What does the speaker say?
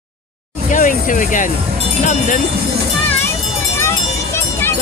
Going to again? London?